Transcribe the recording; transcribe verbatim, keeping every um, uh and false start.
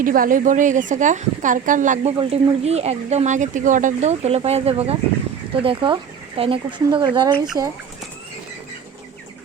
ভালোই বড় হয়ে গেছে গা। কার কার লাগবো পোলট্রি মুরগি একদম আগে থেকে অর্ডার দাও, তোলে পাইয়া যাবো গা। তো দেখো তাই না খুব সুন্দর করে দাঁড়া রয়েছে।